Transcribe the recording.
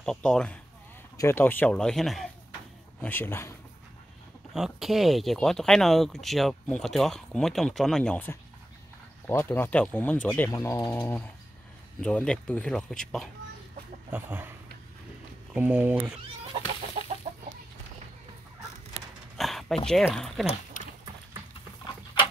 To to này chơi tàu xẩu lấy thế này nó sẽ là ok. Chỉ có tụi cái nó chỉ muốn có tiêu cũng mới cho nó nhỏ xí, có tụi nó tiêu cũng muốn rồi để mà nó rồi để bự hết rồi cũng chỉ bao cũng mua bay chế là cái này.